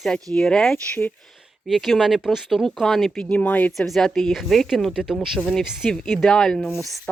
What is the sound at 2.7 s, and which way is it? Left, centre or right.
Speech, centre.